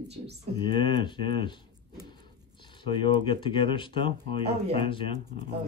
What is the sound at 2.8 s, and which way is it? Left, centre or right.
Speech, centre.